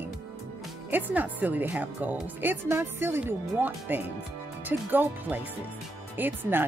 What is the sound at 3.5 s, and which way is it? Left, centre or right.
Speech, right.